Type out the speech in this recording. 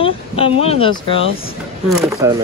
I'm one of those girls.